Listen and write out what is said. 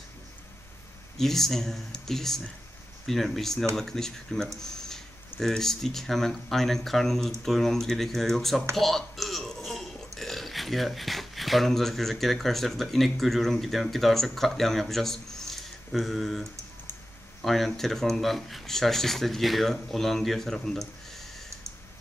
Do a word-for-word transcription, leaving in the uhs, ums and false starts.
Iris ne ya? Iris ne? Bilmiyorum. Iris'in ne olduğu hakkında hiçbir fikrim yok. Ee, stick hemen, aynen, karnımızı doyurmamız gerekiyor. Yoksa pat ya karnımız acıkacak. Gerek karşı tarafta inek görüyorum ki demek ki daha çok katliam yapacağız. Ee, aynen telefonumdan şarj sesi de geliyor. Olan diğer tarafında.